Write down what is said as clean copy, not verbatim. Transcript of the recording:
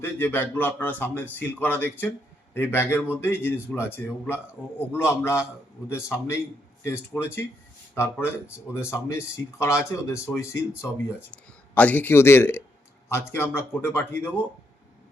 যে ব্যাগগুলো আপনারা সামনে সিল করা দেখছেন, এই ব্যাগের মধ্যেই জিনিসগুলো আছে। ওগুলো আমরা ওদের সামনেই টেস্ট করেছি, তারপরে ওদের সামনেই সিল করা আছে, ওদের সই সিল সবই আছে। আজকে কি ওদের আজকে আমরা কোর্টে পাঠিয়ে দেবো।